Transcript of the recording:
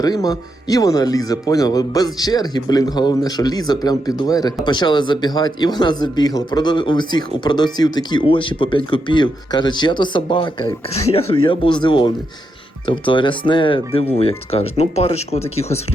Дверима, і вона лізе, поняв? Без черги, блін, головне, що лізе прямо під двері. Почали забігати, і вона забігла. У всіх у продавців такі очі по 5 копійок. Каже, чия то собака? Я був здивований. Тобто рясне диву, як то кажуть. Ну, парочку таких ось.